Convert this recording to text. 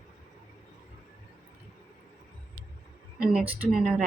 And next నేను.